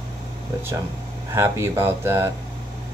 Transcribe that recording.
which I'm happy about that.